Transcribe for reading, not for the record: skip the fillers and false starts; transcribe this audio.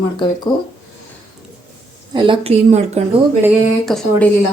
ಮಾಡ್ಕೋಬೇಕು. ಎಲ್ಲ ಕ್ಲೀನ್ ಮಾಡ್ಕೊಂಡು, ಬೆಳಗ್ಗೆ ಕಸ ಹೊಡಿಲಿಲ್ಲ.